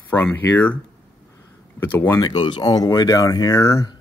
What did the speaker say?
from here, but the one that goes all the way down here